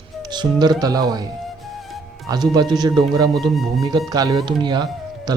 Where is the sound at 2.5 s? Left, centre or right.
Centre.